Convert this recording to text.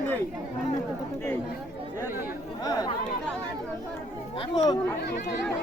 এখন।